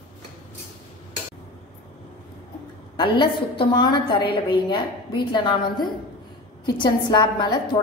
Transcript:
நல்ல சுத்தமான தரையில் வைங்க. வீட்டில் நான் வந்து கிச்சன் ஸ்லாப் மேலே.